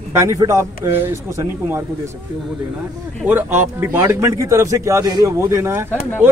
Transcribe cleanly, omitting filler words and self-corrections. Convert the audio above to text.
Benefit आप इसको सन्नी कुमार को दे सकते हो वो देना है, और आप डिपार्टमेंट की तरफ से क्या दे रहे हो वो देना है। और।